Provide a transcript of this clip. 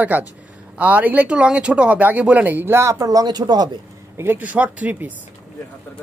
কাজ। আর এগুলো একটু লংয়ে ছোট হবে, আগে বলে নেই, এগুলা আপনার লংয়ে ছোট হবে, এগুলো একটু short three piece.